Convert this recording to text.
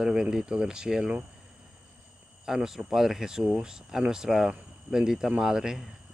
Bendito del cielo, a nuestro Padre Jesús, a nuestra bendita Madre.